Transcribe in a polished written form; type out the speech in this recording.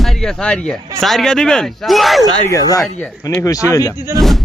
চার গা দিবেন? চার গা, যাক উনি খুশি হইলাম।